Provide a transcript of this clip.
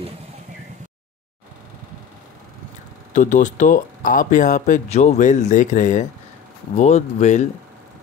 तो दोस्तों, आप यहाँ पे जो वेल देख रहे हैं वो वेल।